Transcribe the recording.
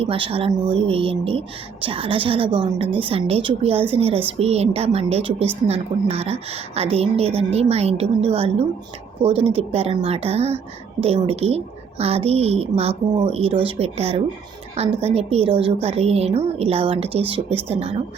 మసాలా నూరి వేయండి, చాలా చాలా బాగుంటుంది. సండే చూపించాల్సిన రెసిపీ ఏంటా మండే చూపిస్తుంది అనుకుంటున్నారా? అదేం లేదండి, మా ఇంటి ముందు వాళ్ళు పోతుని తిప్పారనమాట దేవుడికి. అది మాకు ఈరోజు పెట్టారు, అందుకని చెప్పి ఈరోజు కర్రీ నేను ఇలా వంట చేసి చూపిస్తున్నాను.